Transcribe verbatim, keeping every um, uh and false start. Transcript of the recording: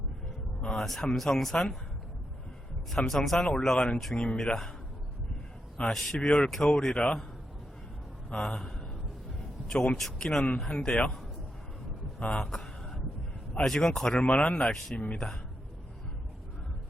아, 삼성산, 삼성산 올라가는 중입니다. 아, 십이월 겨울이라 아, 조금 춥기는 한데요. 아, 아직은 걸을만한 날씨입니다.